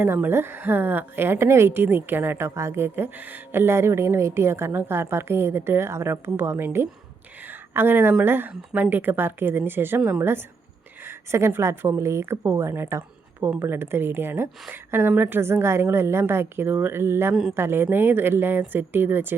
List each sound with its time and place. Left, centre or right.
0.0 s a woman's voice: right